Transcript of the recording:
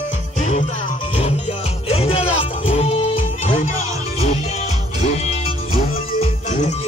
Ingĩra.